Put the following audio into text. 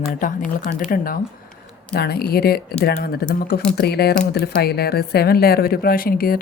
കേട്ടോ. നിങ്ങൾ കണ്ടിട്ടുണ്ടാവും. ഇതാണ് ഈ ഒരു ഇതിലാണ് വന്നിട്ട്. നമുക്ക് 3 ലെയർ മുതൽ 5 ലെയർ 7 ലെയർ ഒരു പ്രാവശ്യം എനിക്ക്.